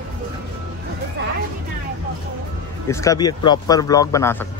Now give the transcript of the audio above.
इसका भी एक प्रॉपर ब्लॉग बना सकते।